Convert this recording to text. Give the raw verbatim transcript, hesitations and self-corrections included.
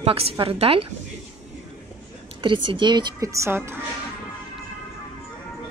Паксфордаль тридцать девять пятьсот.